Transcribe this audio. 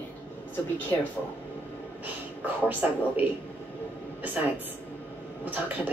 So be careful. Of course I will be. Besides, we'll talk in a bit.